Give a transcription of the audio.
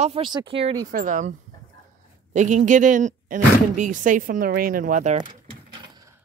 All for security for them. They can get in and it can be safe from the rain and weather.